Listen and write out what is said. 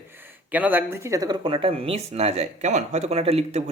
কেন দাগ দিচ্ছি? যাতে করে কোনোটা মিস না যায়, কেমন? হয়তো কোনোটা লিখতে ভুলে।